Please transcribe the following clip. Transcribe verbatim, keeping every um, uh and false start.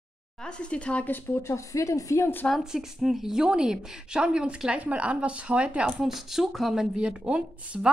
Das ist die Tagesbotschaft für den vierundzwanzigsten Juni. Schauen wir uns gleich mal an, was heute auf uns zukommen wird. Und zwar